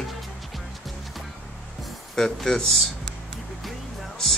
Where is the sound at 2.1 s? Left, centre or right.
Centre.